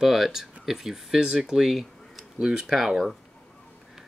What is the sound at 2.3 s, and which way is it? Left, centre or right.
Speech, centre.